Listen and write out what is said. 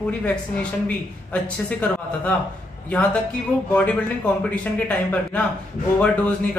पूरी वैक्सीनेशन भी अच्छे से करवाता था। यहाँ तक कि वो body building competition के टाइम पर भी ना ओवरडोज नहीं।